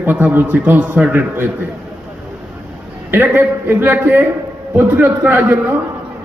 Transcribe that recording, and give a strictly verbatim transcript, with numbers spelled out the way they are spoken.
কথা বলছি কনসার্টেড ওয়েতে। এটাকে এগুলাকে প্রতিরোধ করার জন্য।